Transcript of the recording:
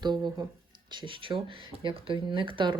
Чи що, як той нектар.